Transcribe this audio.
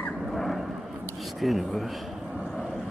Skinny.